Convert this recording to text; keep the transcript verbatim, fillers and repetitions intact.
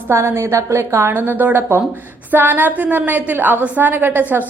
സംസ്ഥാന നേതാക്കളെ കാണുന്നതോടൊപ്പം സ്ഥാനാർത്ഥി നിർണയത്തിൽ അവസാനഘട്ട ചർച്ച.